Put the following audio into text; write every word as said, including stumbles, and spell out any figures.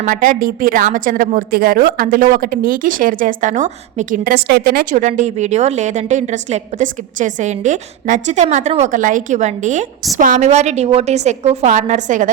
అనమాట డిపి రామచంద్రమూర్తి గారు. అందులో ఒకటి మీకు షేర్ చేస్తాను. మీకు ఇంట్రెస్ట్ అయితేనే చూడండి ఈ వీడియో, లేదంటే ఇంట్రెస్ట్ లేకపోతే స్కిప్ చేసేయండి. నచ్చితే మాత్రం ఒక లైక్ ఇవ్వండి. స్వామివారి డివోటీస్ ఎక్కువ ఫారినర్సే కదా.